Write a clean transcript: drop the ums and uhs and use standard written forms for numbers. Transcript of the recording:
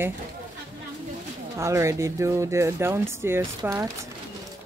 Already do the downstairs part.